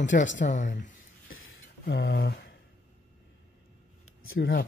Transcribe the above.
Test time. Let's see what happens.